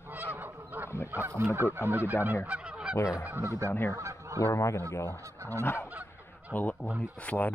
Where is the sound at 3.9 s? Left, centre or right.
Right.